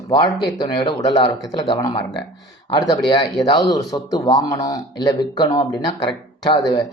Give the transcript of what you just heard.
வாழ்க்கை துணையோட உடல் ஆரோக்கியத்தில் கவனமாக இருங்க. அடுத்தபடியாக ஏதாவது ஒரு சொத்து வாங்கணும் இல்லை விற்கணும் அப்படின்னா கரெக்டாக அது.